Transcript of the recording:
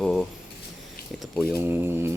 Ito po yung